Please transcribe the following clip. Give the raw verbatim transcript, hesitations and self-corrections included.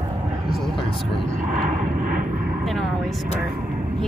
Doesn't look like it's squirting. They don't always squirt.